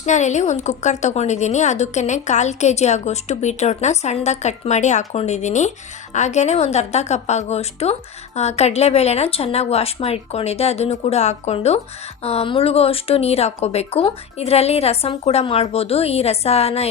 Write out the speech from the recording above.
ನಾನಿಲ್ಲಿ ಒಂದು ಕುಕ್ಕರ್ ತೊಗೊಂಡಿದ್ದೀನಿ. ಅದಕ್ಕೇ 1/4 kg ಆಗುವಷ್ಟು ಬೀಟ್ರೋಟ್ನ ಸಣ್ಣದಾಗಿ ಕಟ್ ಮಾಡಿ ಹಾಕ್ಕೊಂಡಿದ್ದೀನಿ. ಹಾಗೆಯೇ ಒಂದು ಅರ್ಧ ಕಪ್ ಆಗುವಷ್ಟು ಕಡಲೆಬೇಳೆನ ಚೆನ್ನಾಗಿ ವಾಶ್ ಮಾಡಿ ಇಟ್ಕೊಂಡಿದ್ದೆ, ಅದನ್ನು ಕೂಡ ಹಾಕ್ಕೊಂಡು ಮುಳುಗೋವಷ್ಟು ನೀರು ಹಾಕ್ಕೋಬೇಕು. ಇದರಲ್ಲಿ ರಸಂ ಕೂಡ ಮಾಡ್ಬೋದು. ಈ ರಸನ.